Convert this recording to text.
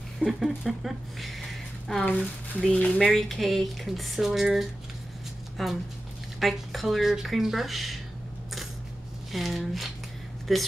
The Mary Kay Concealer Eye Color Cream Brush, and this